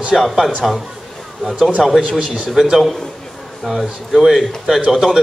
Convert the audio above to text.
下半场，中场会休息10分钟。那请各位在走动的。